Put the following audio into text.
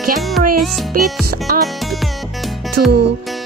Can reach speeds up to